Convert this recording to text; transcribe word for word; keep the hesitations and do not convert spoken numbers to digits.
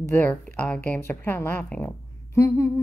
Their uh, games of pretend laughing.